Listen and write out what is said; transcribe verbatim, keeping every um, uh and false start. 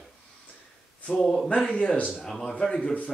For many years now, my very good friend